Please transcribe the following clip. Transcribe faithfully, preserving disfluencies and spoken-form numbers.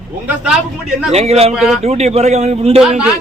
உங்க ஸ்டாஃபுக்கு மட்டும் என்ன? எங்களை மட்டும் டியூட்டி பிறகு அவனுக்கு உண்டு.